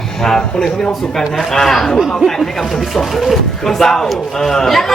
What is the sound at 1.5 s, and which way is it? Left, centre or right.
Speech, centre.